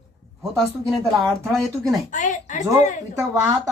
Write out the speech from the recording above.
होत असतो की नाही? त्याला अडथळा येतो की नाही? जो इथं वाहत.